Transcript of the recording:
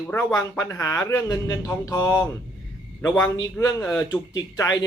ระวังปัญหาเรื่องเงินเงินทองทอง ระวังมีเรื่องจุกจิกใจใน